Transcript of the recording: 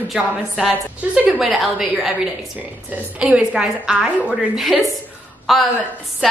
Pajama sets. It's just a good way to elevate your everyday experiences. Anyways, guys, I ordered this set.